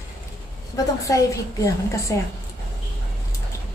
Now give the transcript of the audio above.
บ่ต้องใส่พริกเกลือมันก็แซ่บ